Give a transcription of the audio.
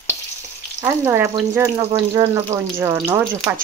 Allora, buongiorno, buongiorno, buongiorno. Oggi faccio